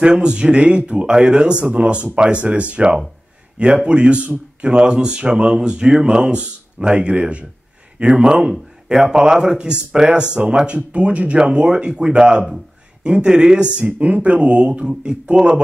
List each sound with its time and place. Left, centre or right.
0.0 s speech: centre
14.7 s speech: centre